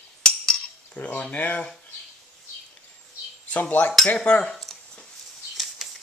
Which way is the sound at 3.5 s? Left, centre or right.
Left.